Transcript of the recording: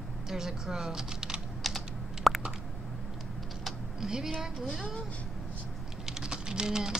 There's a crow. Maybe dark blue? Didn't.